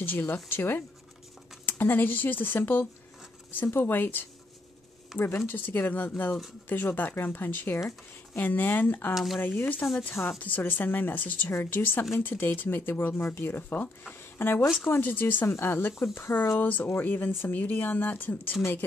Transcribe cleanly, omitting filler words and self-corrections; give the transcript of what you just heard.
Look to it. And then I just used a simple white ribbon just to give it a little visual background punch here. And then what I used on the top to sort of send my message to her, do something today to make the world more beautiful. And I was going to do some liquid pearls or even some UD on that to make it.